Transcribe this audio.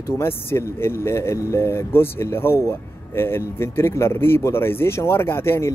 تمثل الجزء اللي هو ال ventricular repolarization. وارجع تاني.